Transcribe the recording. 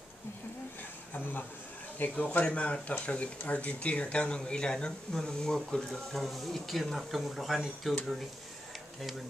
ᐊᒻᒪ ᑕᐃᒃᑯᐊ ᐅᖃᓕᒫᖃᑦᑕᖅᖢᒋᑦ Argentina ᑕᐅᓄᖓ ᐃᓛ ᓄᓇᙳᐊᒃᑯᓪᓗ ᑕᐅᓄᖓ ᐃᒃᑮᕐᓇᖅᑐᒧᓪᓗ ᖃᓂᑦᑑᓪᓗᓂ. ᑕᐃᒪᓐᓇ.